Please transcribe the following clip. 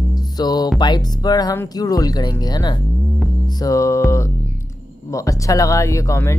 सो pipes पर हम क्यों रोल करेंगे, है ना। सो अच्छा लगा ये कमेंट।